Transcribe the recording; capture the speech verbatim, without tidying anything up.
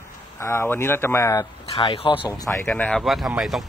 อ่าวันนี้เราจะมาคลายข้อสงสัยกันนะครับ ว่าทำไมต้อง